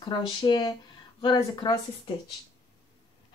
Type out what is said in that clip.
كروشيه، غرز cross stitch.